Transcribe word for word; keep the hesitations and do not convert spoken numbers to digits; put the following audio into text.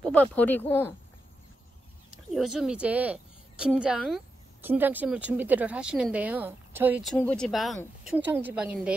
뽑아 버리고 요즘 이제 김장, 김장 심을 준비들을 하시는데요. 저희 중부지방, 충청지방인데.